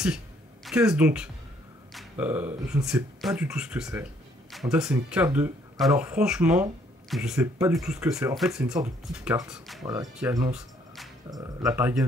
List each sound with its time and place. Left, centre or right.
0.8 s speech: centre
11.2 s speech: centre